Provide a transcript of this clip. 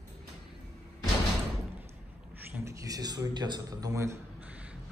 Что они такие все суетятся-то, думают,